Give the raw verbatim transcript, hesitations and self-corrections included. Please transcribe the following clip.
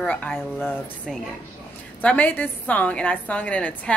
I loved singing. So I made this song and I sung it in Italian.